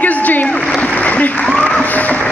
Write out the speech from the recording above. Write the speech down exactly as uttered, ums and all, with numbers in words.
Biggest dream.